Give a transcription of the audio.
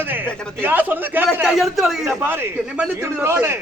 யார் சொன்னது கேட்கிற? கையெழுத்து வழங்குகிறேன். இத பாரு. என்னை மன்னித்து விடுங்கள். இன்றோடு.